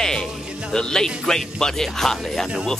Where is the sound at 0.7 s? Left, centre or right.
Centre.